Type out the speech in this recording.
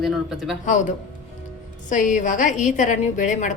ನೋಡಿ ಪ್ರತಿಭಾ. ಹೌದು. ಸೊ ಇವಾಗ ಈ ಥರ ನೀವು ಬೇಳೆ.